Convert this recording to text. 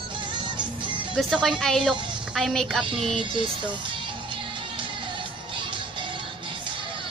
Gusto ko yung eye look, eye makeup ni Jisoo.